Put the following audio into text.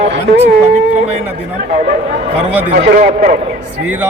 మంచి పవిత్రమైన దినం, పర్వదినం.